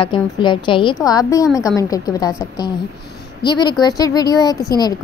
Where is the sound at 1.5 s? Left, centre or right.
Centre.